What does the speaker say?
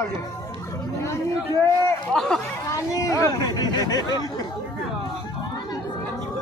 Nyanyi, Dek. Nyanyi.